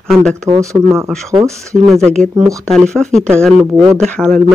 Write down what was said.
عندك تواصل مع أشخاص في مزاجات مختلفة، في تغلب واضح على.